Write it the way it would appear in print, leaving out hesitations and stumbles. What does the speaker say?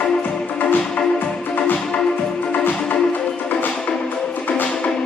(no speech)